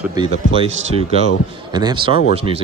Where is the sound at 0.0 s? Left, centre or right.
Centre.